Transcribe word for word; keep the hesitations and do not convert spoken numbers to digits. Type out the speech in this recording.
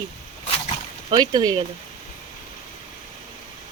ওই তো হয়ে গেল।